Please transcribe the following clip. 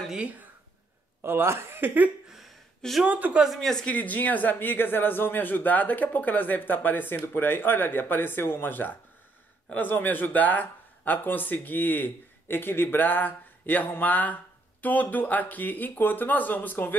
Ali, olha lá. Junto com as minhas queridinhas amigas, elas vão me ajudar. Daqui a pouco elas devem estar aparecendo por aí. Olha ali, apareceu uma já. Elas vão me ajudar a conseguir equilibrar e arrumar tudo aqui enquanto nós vamos conversar.